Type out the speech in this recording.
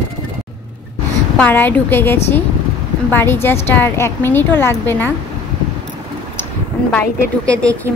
পাড়ায় ঢুকে গেছি, বাড়ি জাস্ট আর 1 মিনিটও লাগবে না। বাড়িতে ঢুকে দেখি।